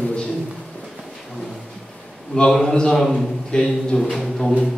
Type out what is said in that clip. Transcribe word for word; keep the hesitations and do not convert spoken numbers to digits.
것이 어, 음악을 하는 사람 개인적으로 너무.